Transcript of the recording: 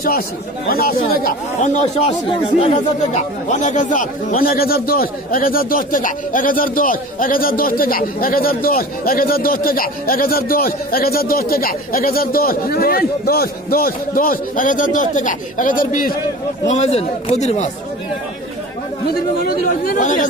80, 80 টাকা, 980, 1000 টাকা, 1000, 1010, 1010 টাকা, 1010, 1010 টাকা, 1010, 1010 টাকা, 1010, 1010 টাকা, 1010, 10, 10, 10, 1010 টাকা, 1020। মামাজেন নদীর মাছ।